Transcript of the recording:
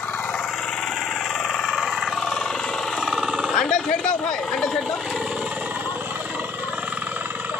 Handle ছেড়ে দাও ভাই, হ্যান্ডেল ছেড়ে দাও।